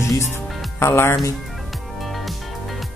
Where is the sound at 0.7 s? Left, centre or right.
Left.